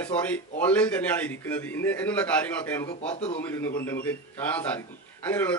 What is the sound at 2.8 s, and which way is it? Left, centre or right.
Speech, centre.